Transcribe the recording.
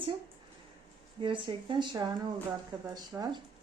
Gerçekten şahane oldu arkadaşlar.